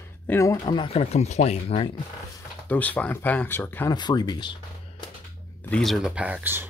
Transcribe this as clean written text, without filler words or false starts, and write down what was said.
You know what? I'm not going to complain, right? Those 5 packs are kind of freebies. These are the packs.